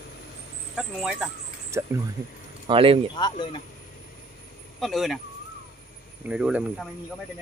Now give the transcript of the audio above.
สักหน่วยจ้ะ สักหน่วย หาเล่มเนี่ย พระเลยนะ ต้นอื่นนะ ไม่รู้เลยมึง ถ้าไม่มีก็ไม่เป็นไร